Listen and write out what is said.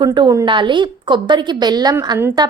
ఉండాలి. కొబ్బరికి బెల్లం అంతా.